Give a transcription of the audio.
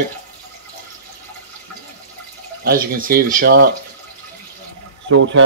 As you can see, the shark, swordtail.